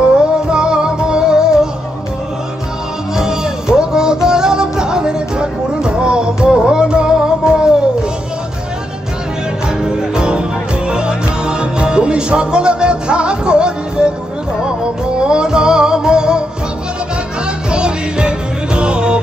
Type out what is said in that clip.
নমো। ওগো দয়াল প্রাণের ঠাকুর নমো নমো। তুমি সকল ব্যথা করিলে দূর নমো নমো। সকল ব্যথা করিলে দূর।